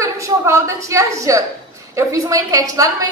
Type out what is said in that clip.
Enxoval da tia Jã. Eu fiz uma enquete lá no meu